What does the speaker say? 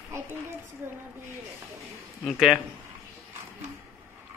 I think it's gonna be open. Okay.